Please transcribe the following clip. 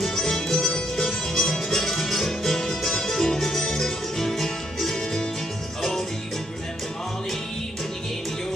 Oh, do you remember, Molly, when you gave me your